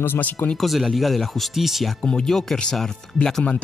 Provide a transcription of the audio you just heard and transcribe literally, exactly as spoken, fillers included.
Más icónicos de la Liga de la Justicia, como Joker Zard, Black Manta.